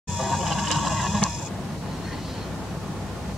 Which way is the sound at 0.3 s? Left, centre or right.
Centre.